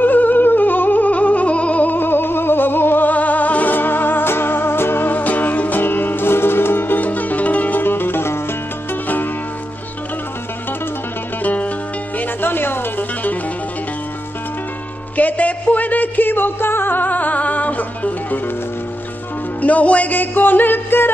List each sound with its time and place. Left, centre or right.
0.0 s music: left
9.0 s music: left
11.4 s music: left
12.2 s music: left
15.1 s music: left
19.6 s music: left